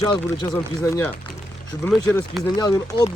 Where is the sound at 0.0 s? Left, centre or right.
Centre.